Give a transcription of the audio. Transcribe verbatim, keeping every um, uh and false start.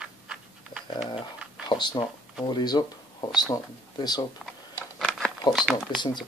Uh, hot snap all these up, hot snap this up, hot snap this into